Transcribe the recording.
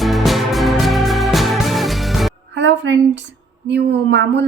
Hello friends, ನೀವು ಮಾಮೂಲು.